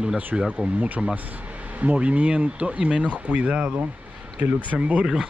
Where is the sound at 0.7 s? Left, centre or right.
Right; by 5.3 s centre.